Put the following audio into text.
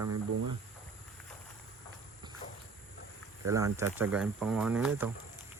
Daming bunga. Kailangan tsatsagain panguhanin ito.